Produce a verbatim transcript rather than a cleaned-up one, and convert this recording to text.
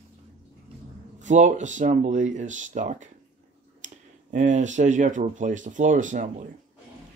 Float assembly is stuck. And it says you have to replace the float assembly.